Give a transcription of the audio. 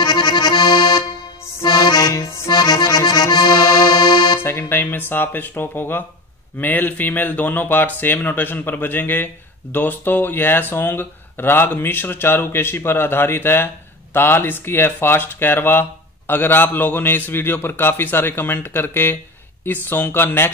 सा नी सा नी सा नी सा नी सा। सेकंड टाइम में सा पे स्टॉप होगा। मेल फीमेल दोनों part same notation पर बजेंगे। दोस्तों यह सॉन्ग राग मिश्र चारुकेशी पर आधारित है। ताल इसकी है फास्ट कैरवा। अगर आप लोगों ने इस वीडियो पर काफी सारे कमेंट करके इस सॉन्ग का नेक्स्ट